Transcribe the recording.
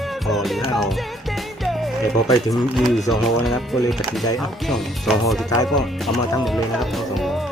ห่อหรือ5ห่อ แต่พอไปถึงมีอยู่2ห่อนะครับ ก็เลยตัดสินใจอ่ะสองห่อสุดท้ายก็เอามาทั้งหมดเลยนะครับทั้งสองห่อ